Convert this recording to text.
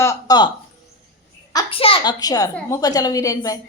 અ. અક્ષર. અક્ષર મૂકો. ચલો વિરેનભાઈ.